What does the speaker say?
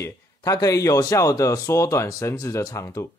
它可以有效的缩短绳子的长度。